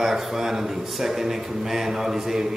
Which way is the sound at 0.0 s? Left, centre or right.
Centre.